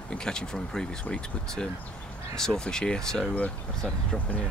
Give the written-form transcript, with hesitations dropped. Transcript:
Been catching from in previous weeks, but I saw fish here, so I decided to drop in here.